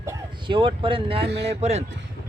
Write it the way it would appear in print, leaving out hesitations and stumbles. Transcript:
शेवटपर्यंत न्याय मिळेपर्यंत.